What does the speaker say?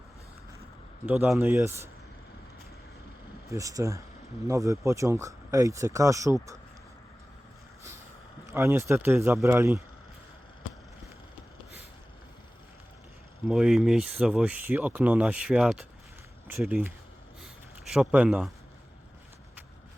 Dodany jest jeszcze nowy pociąg EIC Kaszub, a niestety zabrali mojej miejscowości okno na świat, czyli Chopina.